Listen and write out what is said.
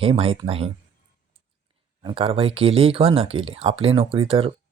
हे माहीत नाही. आणि कारवाई केली किंवा न केली, आपली नोकरी तर.